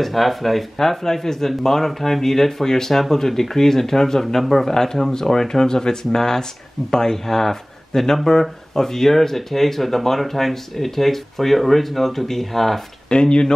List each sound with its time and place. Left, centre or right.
0.0 s speech: centre
13.1 s speech: left